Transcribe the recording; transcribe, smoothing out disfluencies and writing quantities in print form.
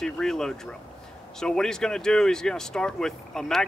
Reload drill. So what he's going to do, he's going to start with a mag.